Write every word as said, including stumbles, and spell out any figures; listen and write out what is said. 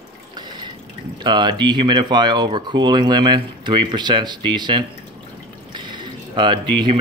Uh, dehumidify over cooling limit, three percent is decent. Uh, dehumidify.